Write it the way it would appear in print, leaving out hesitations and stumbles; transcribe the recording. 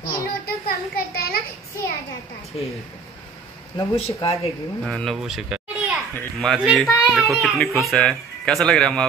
ये लोटो कम करता है ना, से आ जाता है। ठीक है, नबू सिखा देगी। हाँ, नबू सिखा। माँ जी देखो कितनी खुश है। कैसा लग रहा है माँ?